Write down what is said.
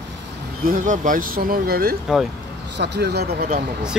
2022 চনৰ গাড়ী। 60,000 টকা দাম হ'ব।